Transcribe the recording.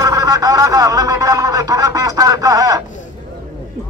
18 का हमने मीडिया में देखी था, 20 तारीख का है।